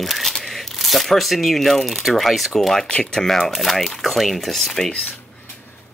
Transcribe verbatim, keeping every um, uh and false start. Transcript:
The person you known through high school, I kicked him out and I claimed his space.